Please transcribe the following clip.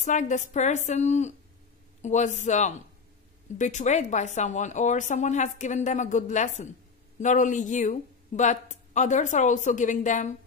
It's like this person was betrayed by someone, or someone has given them a good lesson. Not only you, but others are also giving them.